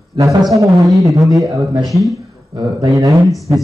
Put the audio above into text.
La façon d'envoyer les données à votre machine, il y en a une spécifique.